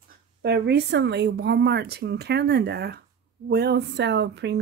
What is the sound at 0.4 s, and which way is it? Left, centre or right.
Speech, right.